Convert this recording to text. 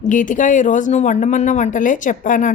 గీతిక, ఈరోజు నువ్వు వండమన్న వంటలే చెప్పాను.